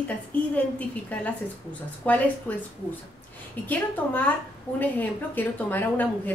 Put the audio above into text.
Identificar las excusas. ¿Cuál es tu excusa? Y quiero tomar un ejemplo, quiero tomar a una mujer.